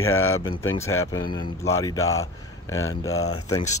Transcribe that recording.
Rehab and things happen and la-di-da, and things